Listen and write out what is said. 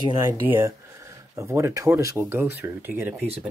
You an idea of what a tortoise will go through to get a piece of